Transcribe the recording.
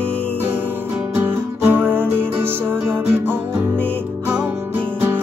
Yeah. Pour a little sugar on me, on me.